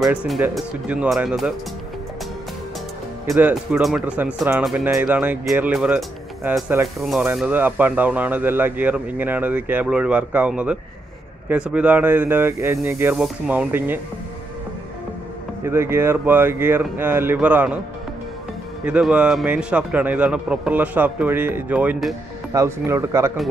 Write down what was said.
റിവേഴ്സിന്റെ switch എന്ന് പറയുന്നത്. ഇത് സ്പീഡോമീറ്റർ സെൻസറാണ്. പിന്നെ ഇതാണ് gear liver selector എന്ന് പറയുന്നത്. Up and down ആണ്. ഇതെല്ലാ ഗിയറും ഇങ്ങനെയാണ് ഇത് കേബിൾ വഴി വർക്കാവുന്നത് കേസ്. അപ്പോൾ ഇതാണ് ഇതിന്റെ gear box mounting. ഇത് ഗിയർ ലിവറാണ്. ഇത് മെയിൻ ഷാഫ്റ്റാണ്. ഇതാണ് പ്രൊപ്പല്ലർ ഷാഫ്റ്റ് വഴി ജോയിൻറ്റ് ഹൗസിങ്ങിലോട്ട് കറക്കം.